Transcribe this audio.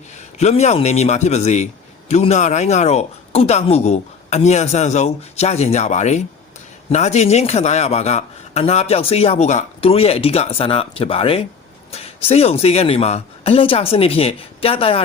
လွတ်မြောက်နယ်မြေမှာဖြစ်ပါစေလူနာတိုင်းကတော့ကုသမှုကိုအမြန်ဆန်ဆုံးရကျင်ကြပါတယ်။နာကျင်ခြင်းခံစားရပါကအနာပျောက်ဆေးရဖို့ကသူတို့ရဲ့အဓိကအဆန္ဒဖြစ်ပါတယ်။ဆေးရုံဆေးခန်းတွေမှာအလှည့်ကျစနစ်ဖြင့်ပြသရ